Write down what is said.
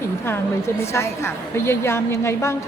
ถีทางเลยใช่ไหมคะ ใช่ค่ะ พยายามยังไงบ้างคะ